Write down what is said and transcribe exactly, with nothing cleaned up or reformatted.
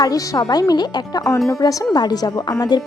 বাড়ির সবাই মিলে একটা অন্নপ্রাশন বাড়ি যাব। আমাদের।